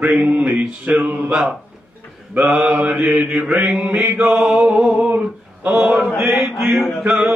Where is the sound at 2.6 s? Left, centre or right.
Centre.